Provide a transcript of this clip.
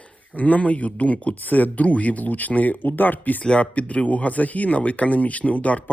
На мою думку, це другий влучний удар після підриву газогінів, економічний удар по